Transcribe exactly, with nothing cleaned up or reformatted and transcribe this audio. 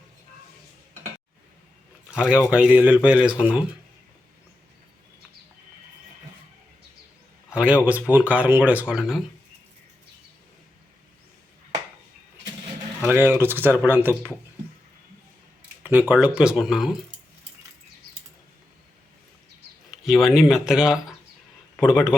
అలాగే ఒక ఐదు ఎల్లుల్లిపాయలు వేసుకుందాం. అలాగే ఒక స్పూన్ కారం కూడా వేసుకోవాలండి. అలాగే రుచికి సరిపడంత ఉప్పు, నేను కళ్ళుప్పు వేసుకుంటున్నాను. ఇవన్నీ మెత్తగా పొడి పట్టుకు.